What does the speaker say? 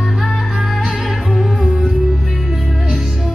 Un primer beso.